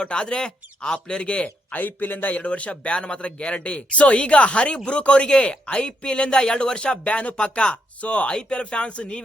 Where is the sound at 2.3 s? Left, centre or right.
Left.